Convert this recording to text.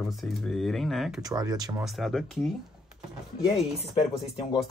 Pra vocês verem, né? Que o tio Ali já tinha mostrado aqui. E é isso, espero que vocês tenham gostado.